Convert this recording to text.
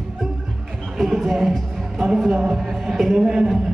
People dance on the floor in the round.